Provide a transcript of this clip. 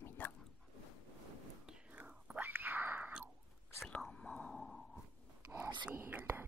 Wow, slow-mo. Has he.